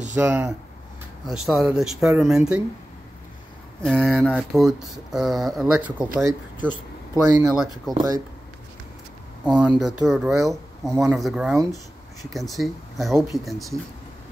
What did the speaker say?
I started experimenting and I put electrical tape, just plain electrical tape, on the third rail on one of the grounds, as you can see. I hope you can see.